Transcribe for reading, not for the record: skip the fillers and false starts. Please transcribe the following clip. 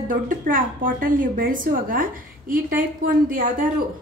ದೊಡ್ಡ ಪಾಟಲ್ಲಿ ನೀವು ಬೆಳೆಸುವಾಗ ಈ ಟೈಪ್ ಒಂದು ಯಾವ್ದಾದ್ರು.